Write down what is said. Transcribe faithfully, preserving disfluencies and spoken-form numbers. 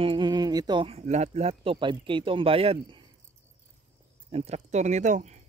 Ito, lahat-lahat to, five K to ang bayad. Ang traktor nito.